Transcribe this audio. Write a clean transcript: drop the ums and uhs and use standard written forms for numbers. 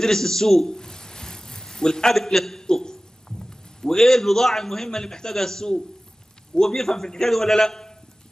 بيدرس السوق والحاجة اللي في السوق وإيه البضاعة المهمة اللي محتاجها السوق، هو بيفهم في الحكاية دي ولا لا؟